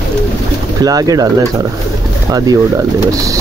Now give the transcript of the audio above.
फैला के डालना है सारा, आधी और डाल दे बस।